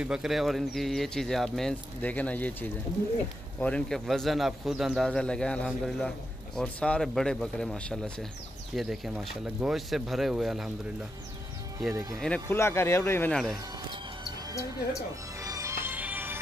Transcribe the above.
बकरे और इनकी ये चीज़ें आप मेन देखें ना, ये चीज़ें और इनके वज़न आप खुद अंदाज़ा लगाएं अल्हम्दुलिल्लाह। और सारे बड़े बकरे माशाल्लाह से, ये देखें माशाल्लाह गोश्त से भरे हुए अल्हम्दुलिल्लाह। ये देखें इन्हें खुला कर यार।